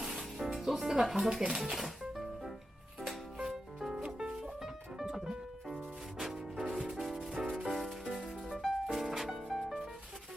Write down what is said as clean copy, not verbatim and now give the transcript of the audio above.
소스가 5개나 있어.